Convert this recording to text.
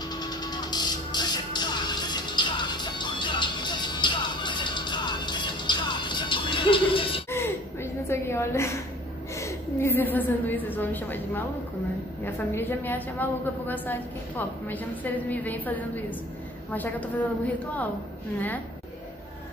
Imagina se alguém olha me vê fazendo isso, eles vão me chamar de maluco, né? Minha família já me acha maluca por gostar de K-pop. Imagina se eles me veem fazendo isso. Vão achar que eu tô fazendo algum ritual, né?